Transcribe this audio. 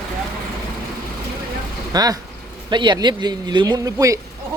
ฮะ ละเอียดลิบหรือมุนหรือปุ้ย